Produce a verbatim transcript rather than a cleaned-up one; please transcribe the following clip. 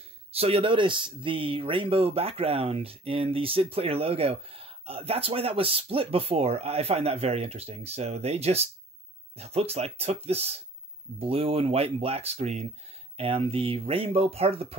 So you'll notice the rainbow background in the Sidplayer logo. Uh, that's why that was split before. I find that very interesting. So they just, it looks like, took this blue and white and black screen and the rainbow part of the